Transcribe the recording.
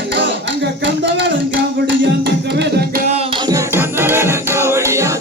அங்க கந்தவேலன் காவடியா தங்கமே தங்கம்.